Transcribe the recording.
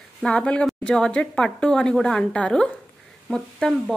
నార్మల్గా జార్జెట్ పట్టు అని కూడా అంటారు. మొత్తం.